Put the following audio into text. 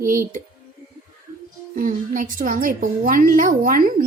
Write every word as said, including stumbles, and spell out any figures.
Eight. ம் next வாங்க. இப்போ ஒன்ல ஒன்.